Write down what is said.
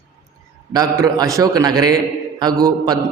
Doctor Ashok ನಗರೆ ಹಾಗೂ.